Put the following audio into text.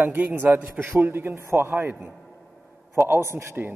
Dann gegenseitig beschuldigen vor Heiden, vor Außenstehenden.